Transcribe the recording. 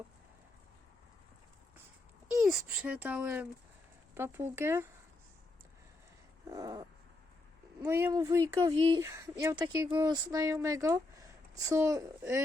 I sprzedałem papugę. No, mojemu wujkowi miał takiego znajomego, co